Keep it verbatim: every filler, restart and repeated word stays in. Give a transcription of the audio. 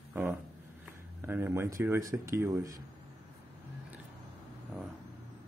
Ó, a minha mãe tirou esse aqui hoje. Ó.